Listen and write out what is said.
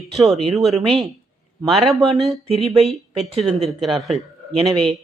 பெற்றோர் இருவருமே மரபணு திரிபை பெற்றிருந்திருக்கிறார்கள். எனவே.